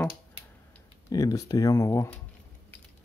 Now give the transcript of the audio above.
И достаем его.